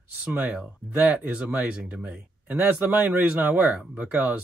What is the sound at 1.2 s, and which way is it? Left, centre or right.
Speech, right.